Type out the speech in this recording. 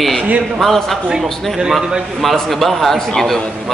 Males aku maksudnya, males ngebahas gitu.